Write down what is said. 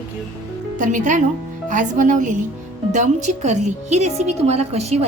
तर मित्रांनो, आज बनवलेली दमची करली ही रेसिपी तुम्हाला कशी वाटली?